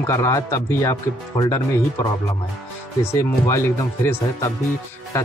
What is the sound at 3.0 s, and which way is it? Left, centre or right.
Speech, centre.